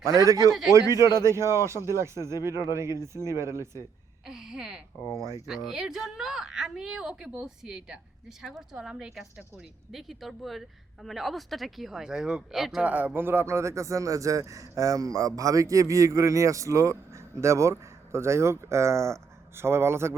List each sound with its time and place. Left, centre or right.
0.2 s speech: right
4.3 s a woman's voice: centre
12.8 s speech: right